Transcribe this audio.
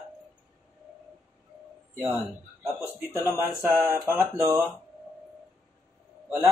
Yon. Tapos dito naman sa pangatlo, wala.